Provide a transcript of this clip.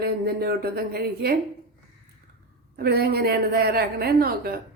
എന്തിന്റെ കൂട്ടത്തും കഴിക്കാം. അപ്പോൾ ഇതെങ്ങനെയാണ് തയ്യാറാക്കണേന്ന് നോക്കാം.